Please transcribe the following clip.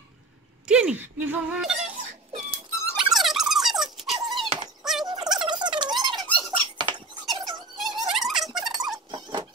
Tieni. Mi fa.